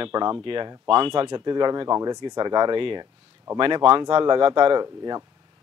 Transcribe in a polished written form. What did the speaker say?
प्रणाम किया है। 5 साल छत्तीसगढ़ में कांग्रेस की सरकार रही है और मैंने 5 साल लगातार।